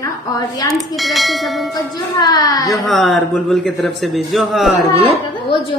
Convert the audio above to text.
और रियांश की तरफ से सबको जोहार। जोहार, बुलबुल के तरफ से भी जोहार। बोलो। वो जो।